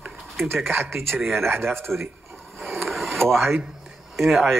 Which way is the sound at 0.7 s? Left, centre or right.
Right.